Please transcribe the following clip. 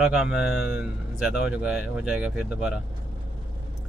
काम ज़्यादा हो जाएगा फिर दोबारा।